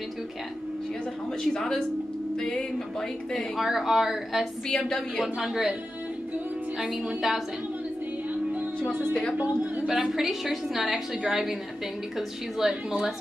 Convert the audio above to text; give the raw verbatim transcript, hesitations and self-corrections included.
Into a cat. She has a helmet. She's on this thing, a bike thing. An R R S B M W. one hundred. I mean one thousand. She wants to stay up all night. But I'm pretty sure she's not actually driving that thing because she's like molesting.